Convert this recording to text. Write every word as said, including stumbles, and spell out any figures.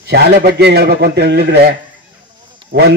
ಶಾಲೆ ಬಗ್ಗೆ ಹೇಳಬೇಕು ಅಂತ ಹೇಳಿದ್ರೆ. ಒಂದ್.